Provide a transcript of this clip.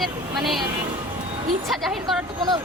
মানে ইচ্ছা জাহির করার তো কোনো।